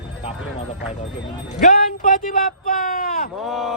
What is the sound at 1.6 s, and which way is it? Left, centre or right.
Speech, left.